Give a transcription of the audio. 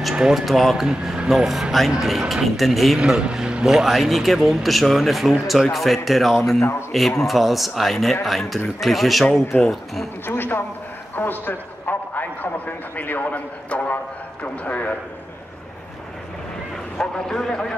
Sportwagen noch ein Blick in den Himmel, wo einige wunderschöne Flugzeugveteranen ebenfalls eine eindrückliche Show boten. Zustand kostet ab 1,5 Millionen Dollar und höher. Und natürlich.